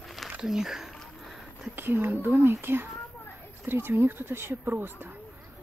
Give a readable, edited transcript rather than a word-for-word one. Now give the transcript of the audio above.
Тут у них такие вот домики. Смотрите, у них тут вообще просто.